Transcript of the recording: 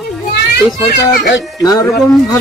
এই সরকার নানা রকম।